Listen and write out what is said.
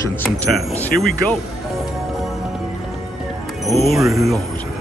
Some tabs. Here we go. Oh, Lord.